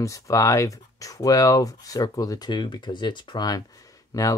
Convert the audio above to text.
5, 12. Circle the 2 because it's prime. Now